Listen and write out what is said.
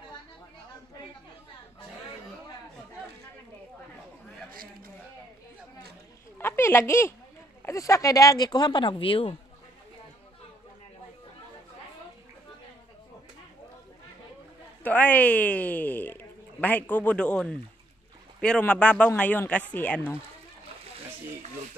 Api lagi. Ato sa kay dagi kuhan pa nag view. Ito ay bahay kubo doon. Pero mababaw ngayon kasi ano. Kasi.